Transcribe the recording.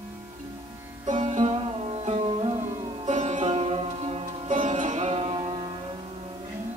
(no speech)